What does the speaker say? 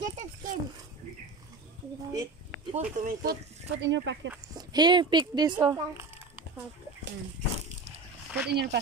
Get the skin. Eat. Eat the tomato. Put in your pocket. Here, pick this, oh. Put in your pocket.